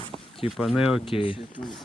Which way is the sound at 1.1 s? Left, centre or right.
Left.